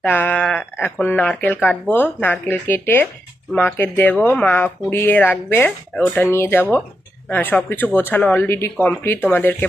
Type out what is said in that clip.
তা এখন নারকেল কাটবো, নারকেল কেটে মাকে দেব, মা কুড়িয়ে রাখবে, ওটা নিয়ে যাব। সব কিছু গোছানো অলরেডি কমপ্লিট, তোমাদেরকে।